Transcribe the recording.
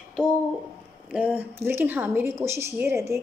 तो लेकिन हाँ, मेरी कोशिश ये रहती है।